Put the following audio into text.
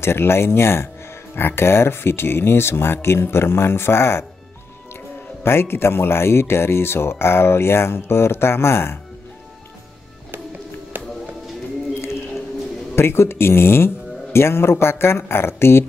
Lainnya agar video ini semakin bermanfaat. Baik, kita mulai dari soal yang pertama. Berikut ini yang merupakan arti